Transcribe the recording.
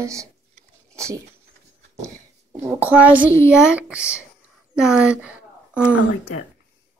Let's see. Rayquaza EX. Nine. I like that.